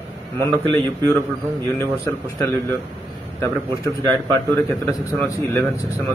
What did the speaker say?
ମନେ ରଖିଲେ ୟୁପିୟୁର full form Universal Postal Union। ତାପରେ post office guide part 2ରେ କେତେଟା ସେକ୍ସନ ଅଛି? 11 ସେକ୍ସନ।